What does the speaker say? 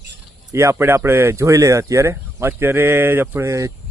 એ આપણે જોઈ લઈએ અત્યારે. અત્યારે આપણે.